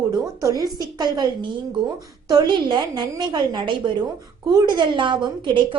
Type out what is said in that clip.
கூடும். தொழில் சிக்கல்கள் நீங்கும். தொழிலில் நன்மைகள் நடைபெறும். கூடுதல் லாபம் கிடைக்க.